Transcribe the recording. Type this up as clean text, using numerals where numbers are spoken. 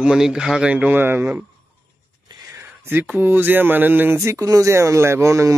माने हाग्रानि दं आरोना। जिखु जाया मानो नों जिखुनु जाया मानो लाइफआव नों।